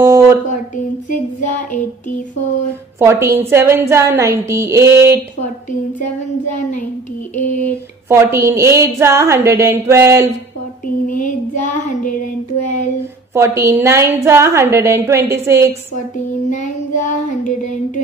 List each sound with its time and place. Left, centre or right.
0.0 s a sound: centre
3.0 s a woman's voice: centre
8.1 s a woman's voice: centre
11.1 s child singing: left
13.3 s a woman's voice: centre
16.4 s child singing: left